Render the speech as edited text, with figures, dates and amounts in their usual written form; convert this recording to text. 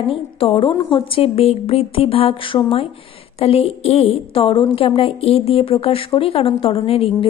ত্বরণ হচ্ছে বেগ বৃদ্ধি ভাগ সময়। তাহলে এ ত্বরণকে আমরা এ দিয়ে প্রকাশ করি, কারণ ত্বরণের ইংরেজি।